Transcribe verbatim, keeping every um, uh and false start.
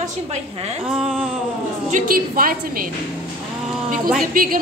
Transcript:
Machine by hand Oh. to keep vitamin. Because the bigger.